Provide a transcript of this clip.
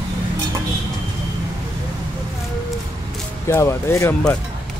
क्या बात है, एक नंबर।